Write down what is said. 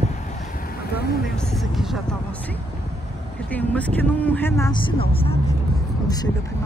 Agora não lembro se isso aqui já tava assim. Porque tem umas que não renasce não, sabe? Quando chega a primavera.